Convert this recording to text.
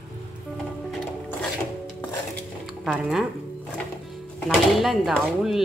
பாருங்கள், நல்லா இந்த அவுல்.